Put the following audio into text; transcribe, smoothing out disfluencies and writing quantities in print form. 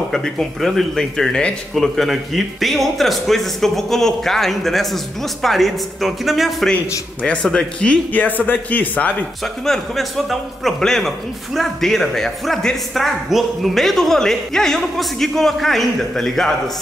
Acabei comprando ele na internet, colocando aqui. Tem outras coisas que eu vou colocar ainda nessas duas paredes que estão aqui na minha frente. Essa daqui e essa daqui, sabe? Só que, mano, começou a dar um problema com furadeira, velho. A furadeira estragou no meio do rolê. E aí eu não consegui colocar ainda, tá ligado?